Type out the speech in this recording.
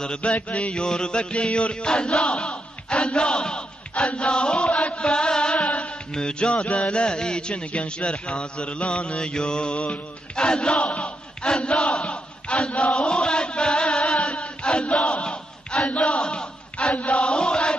Bekliyor, bekliyor. Allah, Allah, Allahu Ekber. Mücadele için gençler hazırlanıyor. Allah, Allah, Allahu Ekber. Allah, Allah, Allahu Ekber.